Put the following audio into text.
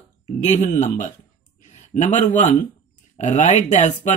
Given number. Number 1, write the as per.